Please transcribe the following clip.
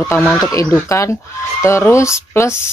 Terutama untuk indukan, terus plus.